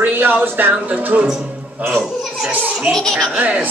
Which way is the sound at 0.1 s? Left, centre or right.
Right.